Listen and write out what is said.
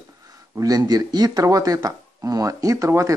ولا ندير i 3 thêta moins i 3 thêta.